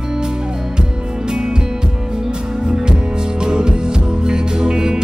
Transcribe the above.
This world is only gonna